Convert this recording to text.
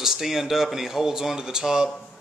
To stand up, and he holds onto the top.